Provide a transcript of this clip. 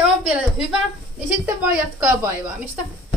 On vielä hyvä, niin sitten vaan jatkaa vaivaamista.